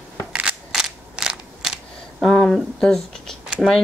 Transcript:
My